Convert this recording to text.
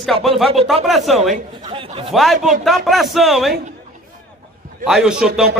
Escapando, vai botar pressão, hein? Vai botar pressão, hein? Aí o chutão.